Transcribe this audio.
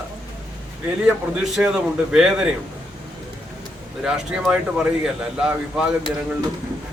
വലിയ പ്രതിഷേധമുണ്ട്, വേദനയുണ്ട്. ഇത് രാഷ്ട്രീയമായിട്ട് പറയുകയല്ല, എല്ലാ വിഭാഗം ജനങ്ങളിലും.